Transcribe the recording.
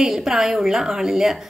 പ്രായമുള്ള ആളിൽ.